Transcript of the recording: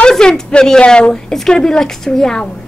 1000th video is going to be like 3 hours.